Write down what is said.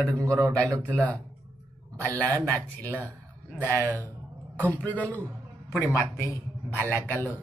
ଙ୍କର ଡାଇଲଗ ଥିଲା, ଭଲ ନାଚିଲ, ଖୁମ୍ପି ଦେଲୁ, ପୁଣି ମାତେ ଭାଲା କାଲ।